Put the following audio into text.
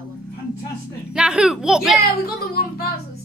Fantastic. Now who? What? Yeah, we got the 1,000.